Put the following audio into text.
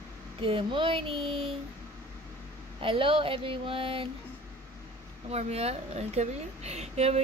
Good morning. Hello, everyone. Warm you up and cover you.